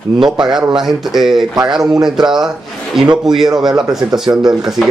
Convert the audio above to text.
No pagaron pagaron una entrada y no pudieron ver la presentación del cacique.